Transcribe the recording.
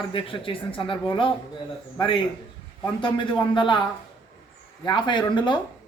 దీక్ష చేసిన సందర్భంలో మరి 1952లో.